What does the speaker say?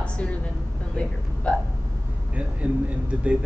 Sooner than later, but. And did they